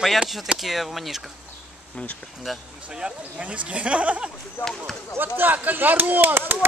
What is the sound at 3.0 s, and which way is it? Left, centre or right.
Speech, right.